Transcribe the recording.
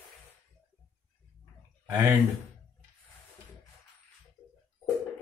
and.